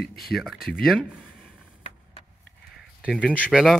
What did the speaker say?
Hier aktivieren den Windschweller.